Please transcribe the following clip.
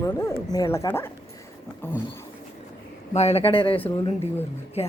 రోజులు మీ ఇళ్ళ కాడ, మా ఇళ్ళ కాడ 20 రోజులు ఉండేవారు.